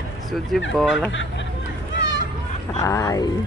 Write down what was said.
Show de bola. Ai.